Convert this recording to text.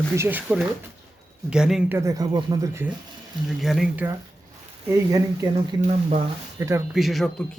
বিশেষ করে গ্যানিংটা দেখাবো আপনাদেরকে, যে গ্যানিংটা, এই গ্যানিং কেন কিনলাম বা এটার বিশেষত্ব কী।